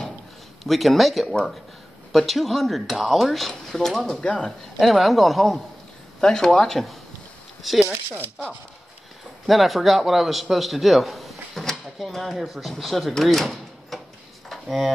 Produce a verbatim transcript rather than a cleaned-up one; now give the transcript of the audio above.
We can make it work. But two hundred dollars? For the love of God. Anyway, I'm going home. Thanks for watching. See you next time. Oh, then I forgot what I was supposed to do. I came out here for a specific reason. And